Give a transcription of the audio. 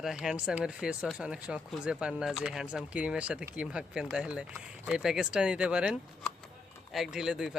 হ্যান্ডসামের face wash অনেক সময় খুঁজে পান না যে হ্যান্ডসাম ক্রিমের সাথে কি মাখবেন, তাহলে এই প্যাকেজটা নিতে পারেন, এক ঢিলে দুই।